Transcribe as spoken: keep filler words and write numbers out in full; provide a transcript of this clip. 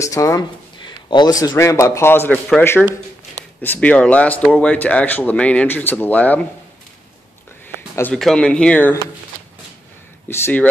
Time. All this is ran by positive pressure. This will be our last doorway to actual the main entrance of the lab. As we come in here, you see right